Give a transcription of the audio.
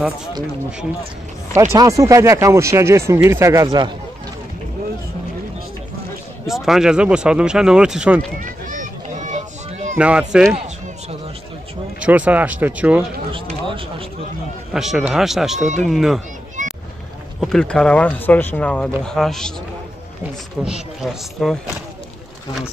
Мошин. Ба чанд сум кард яка мошина ҷои сумгирӣ тагаза? 25 000 бо савдо мешавад. Номро телефон 93 484 88 89. Opel Caravan солаш 98, дискош простой.